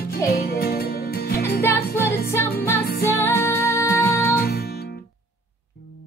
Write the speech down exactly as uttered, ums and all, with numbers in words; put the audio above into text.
And that's what I tell myself.